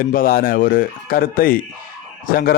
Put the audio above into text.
என்பதான ஒரு கருத்தை சங்கர.